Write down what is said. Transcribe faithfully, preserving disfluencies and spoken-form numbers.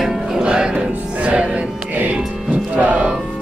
Eleven, seven, eight, twelve.